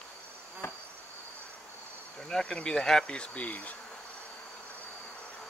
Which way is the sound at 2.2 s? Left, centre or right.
Centre.